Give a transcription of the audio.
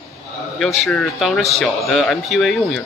要是当着小的 MPV 用也。